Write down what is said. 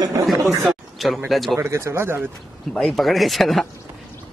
चलो let's go. पकड़ के चला जावेद भाई, पकड़ के चला।